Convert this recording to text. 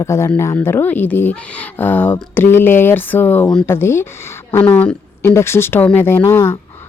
కదండి అందరూ. ఇది 3 లేయర్స్ ఉంటుంది. మనం ఇండక్షన్ స్టవ్ మీదైనా.